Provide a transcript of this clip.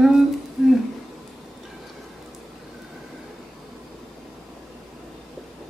Yeah.